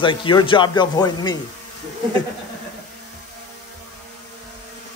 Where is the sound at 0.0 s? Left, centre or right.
Centre.